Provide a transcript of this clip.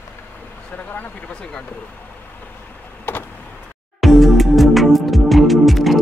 ඉස්සර කරන්න පිටිපස්සෙන් ගන්න පුළුවන්.